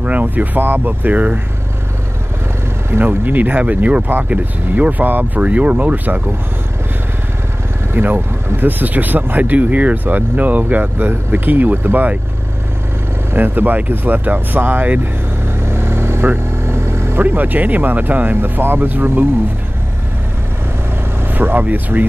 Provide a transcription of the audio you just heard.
Around with your fob up there, you know, you need to have it in your pocket. It's your fob for your motorcycle. You know, this is just something I do here, so I know I've got the key with the bike. And if the bike is left outside for pretty much any amount of time, the fob is removed for obvious reasons.